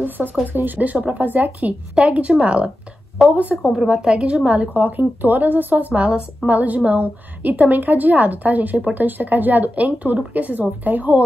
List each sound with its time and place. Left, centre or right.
0.0 s a woman's voice: right
3.2 s a woman's voice: centre; by 11.2 s right